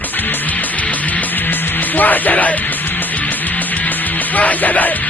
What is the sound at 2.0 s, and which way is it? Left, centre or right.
Music, left.